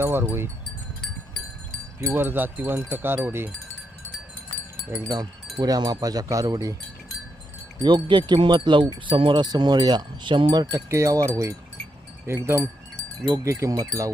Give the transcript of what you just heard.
व्यवहार होईल. प्युअर जातीवंत कारवडी, एकदम पुऱ्या मापाच्या कारवडी. योग्य किंमत लावू, समोरासमोर या, 100% व्यवहार होईल. एकदम योग्य किंमत लावू.